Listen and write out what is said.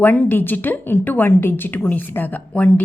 One digit into one digit ಗುಣಿಸಿದಾಗ, one.